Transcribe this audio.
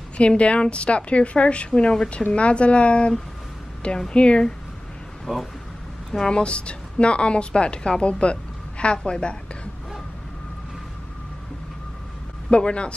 Came down, stopped here first, went over to Mazatlan, down here. Oh. We're almost, not almost back to Cabo, but halfway back. But we're not